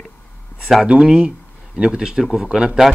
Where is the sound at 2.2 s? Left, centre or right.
Centre.